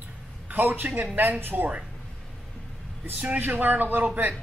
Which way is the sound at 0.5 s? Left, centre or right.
Right.